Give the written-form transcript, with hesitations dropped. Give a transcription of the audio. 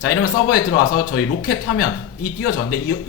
자, 이러면 서버에 들어와서 저희 로켓 화면이 띄워졌는데 이